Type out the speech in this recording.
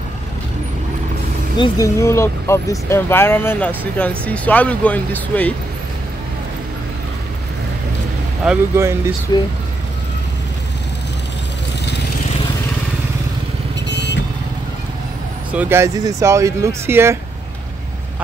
This is the new look of this environment, as you can see. So I will go in this way. I will go in this way. So guys, this is how it looks here.